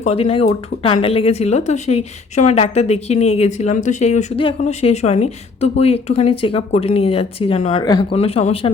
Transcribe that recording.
কদিন আগে ওর ঠান্ডা লেগেছিলো, তো সেই সময় ডাক্তার দেখিয়ে নিয়ে গেছিলাম, তো সেই ওষুধই এখনও শেষ হয়নি, তবু ওই একটুখানি চেক আপ করে নিয়ে যাচ্ছি যেন আর কোনো সমস্যা।